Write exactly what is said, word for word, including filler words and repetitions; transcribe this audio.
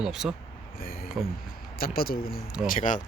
없어? 네. 그럼 딱 봐도 그냥 어. 제가.